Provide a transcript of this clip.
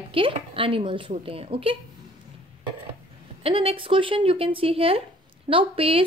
के animals होते हैं। Okay, and the next question you can see here. Now page.